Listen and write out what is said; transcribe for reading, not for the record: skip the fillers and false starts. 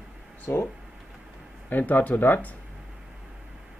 So enter to that.